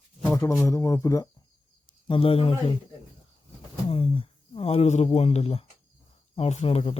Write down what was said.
നടക്കണം, എന്തായാലും കുഴപ്പമില്ല, നല്ല കാര്യങ്ങളൊക്കെ. ആരുടെ അടുത്ത് പോകാനില്ലല്ലോ, അവിടെ തന്നെ നടക്കട്ടെ.